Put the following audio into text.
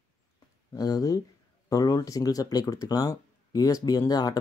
அதாவது 12 volt single supply கொடுத்துக்கலாம். USB வந்து ஆட்டோ.